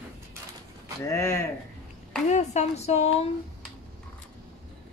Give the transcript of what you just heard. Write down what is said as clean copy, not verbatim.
There. This is Samsung.